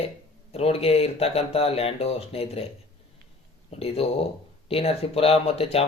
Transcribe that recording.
ರೋಡ್ಗೆ ಇರ್ತಕ್ಕಂಥ ಲ್ಯಾಂಡು ಸ್ನೇಹಿತರೆ. ನೋಡಿ, ಇದು ಟಿ ನರಸೀಪುರ ಮತ್ತು.